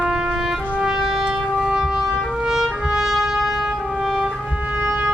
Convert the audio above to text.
(no speech)